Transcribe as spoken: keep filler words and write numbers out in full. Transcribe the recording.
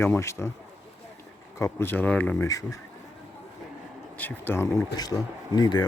Yamaçta kaplıcalarla meşhur Çiftehan Ulukışla Niğde'ye.